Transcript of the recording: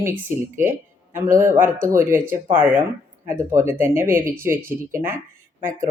മിക്സിയിലേക്ക് നമ്മൾ വറുത്ത് കോരി വെച്ച പഴം, അതുപോലെ തന്നെ വേവിച്ച് വെച്ചിരിക്കുന്ന.